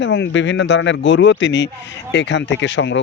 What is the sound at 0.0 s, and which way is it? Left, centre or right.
Speech, left.